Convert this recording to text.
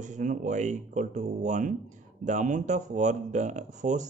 Position y equal to 1, the amount of work force.